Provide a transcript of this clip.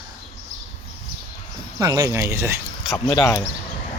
นั่งได้ไงใช่ขับไม่ได้นะ